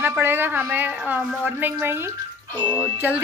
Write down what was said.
पड़ेगा हमें मॉर्निंग में ही, तो जल्दी।